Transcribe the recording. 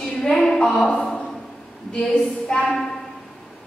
Children of this family.